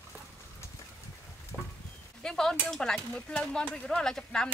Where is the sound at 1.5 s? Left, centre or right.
Centre.